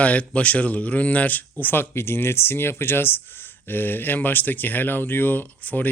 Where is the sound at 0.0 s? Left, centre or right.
Left.